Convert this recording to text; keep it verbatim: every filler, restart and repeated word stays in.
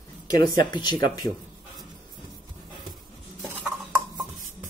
che non si appiccica più.